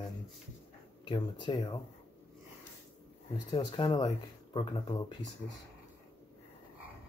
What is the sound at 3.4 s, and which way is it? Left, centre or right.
Speech, centre.